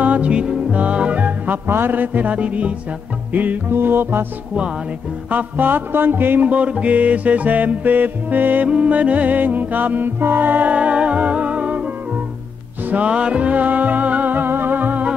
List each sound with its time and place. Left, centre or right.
0.0 s music: right
3.3 s music: right
5.3 s music: right
8.6 s music: centre
12.9 s music: right